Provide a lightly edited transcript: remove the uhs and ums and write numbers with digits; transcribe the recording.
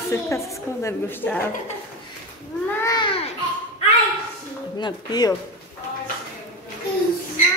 Você fica se escondendo, Gustavo. Mãe. Aqui, ó.